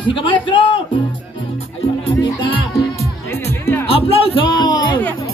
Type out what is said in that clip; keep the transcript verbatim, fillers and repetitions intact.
¡Música, maestro! Ahí va la gatita. ¡Aplausos!